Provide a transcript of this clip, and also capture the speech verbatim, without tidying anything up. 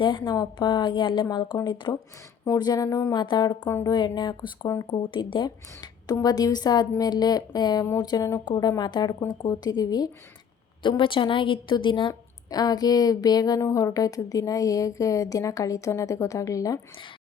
ನಮ್ಮಪ್ಪ ಹಾಗೆ ಅಲ್ಲೇ ಮಲ್ಕೊಂಡಿದ್ರು. ಮೂರು ಜನನೂ ಮಾತಾಡಿಕೊಂಡು ಎಣ್ಣೆ ಹಾಕಿಸ್ಕೊಂಡು ಕೂತಿದ್ದೆ. ತುಂಬ ದಿವಸ ಆದಮೇಲೆ ಮೂರು ಜನನೂ ಕೂಡ ಮಾತಾಡ್ಕೊಂಡು ಕೂತಿದ್ದೀವಿ. ತುಂಬ ಚೆನ್ನಾಗಿತ್ತು ದಿನ. ಹಾಗೆ ಬೇಗನೂ ಹೊರಟೋಯ್ತು ದಿನ. ಹೇಗೆ ದಿನ ಕಳೀತು ಅನ್ನೋದೇ ಗೊತ್ತಾಗಲಿಲ್ಲ.